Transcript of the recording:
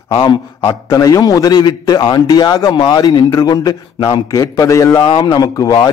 ஆம், அத்தனையும் உதறிவிட்டு ஆண்டியாக மாறி நின்று கொண்டு நாம் கேட்பதையெல்லாம் நமக்கு வாரி.